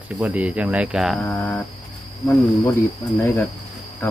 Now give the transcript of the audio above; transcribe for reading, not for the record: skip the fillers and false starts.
สิบ่ดีจังไดก็ มันบ่ดีปานใดก็ถ้า